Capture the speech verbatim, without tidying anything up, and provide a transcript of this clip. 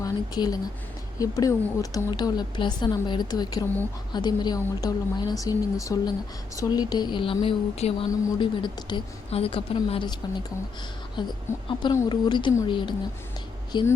கேளுங்க. எப்படி உங்க ஒருத்தவங்கள்ட்ட உள்ள ப்ளஸ்ஸை நம்ம எடுத்து வைக்கிறோமோ அதேமாதிரி அவங்கள்ட்ட உள்ள மைனஸையும் நீங்கள் சொல்லுங்கள். சொல்லிவிட்டு எல்லாமே ஓகேவான்னு முடிவு எடுத்துகிட்டு அதுக்கப்புறம் மேரேஜ் பண்ணிக்கோங்க. அது அப்புறம் ஒரு உறுதிமொழி எடுங்க. எந்த.